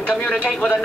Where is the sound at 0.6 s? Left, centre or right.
Centre.